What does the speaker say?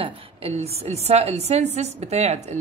ال senses بتاعت.